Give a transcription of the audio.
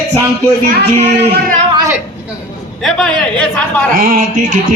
सांगतोय दीपजी. नाव आहे हे पाय, हे 7/12. हा, ठीक आहे.